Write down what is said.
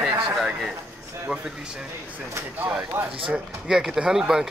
Cake should I get? What 50 cent cake should I get? 50 cent? You got to get the honey bun.